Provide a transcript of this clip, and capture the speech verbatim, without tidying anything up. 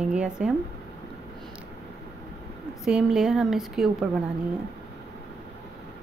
ऐसे हम same layer हम इसके ऊपर बनानी है।